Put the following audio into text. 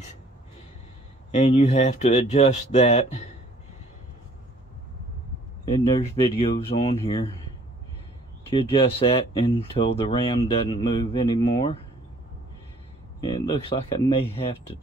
And you have to adjust that. And there's videos on here to adjust that until the ram doesn't move anymore. It looks like I may have to